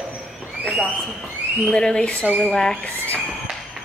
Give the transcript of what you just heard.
It was awesome. I'm literally so relaxed.